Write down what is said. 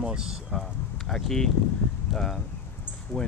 Aquí.